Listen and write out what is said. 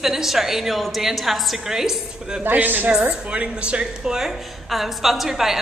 Finished our annual Dantastic race that Brandon is sporting the shirt for, sponsored by